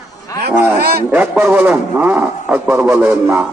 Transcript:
হ্যাঁ, একবার বলেন হ্যাঁ, একবার বলেন না।